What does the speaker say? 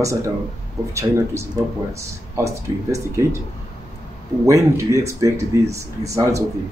Ambassador of China to Zimbabwe was asked to investigate. When do you expect these results of the